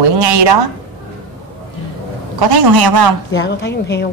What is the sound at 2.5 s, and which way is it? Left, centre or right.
Speech, right.